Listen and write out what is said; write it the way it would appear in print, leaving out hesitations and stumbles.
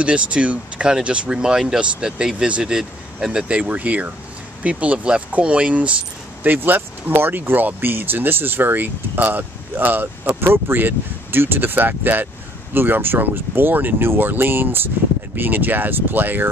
This to kind of just remind us that they visited and that they were here. People have left coins. They've left Mardi Gras beads, and this is very appropriate due to the fact that Louis Armstrong was born in New Orleans, and being a jazz player.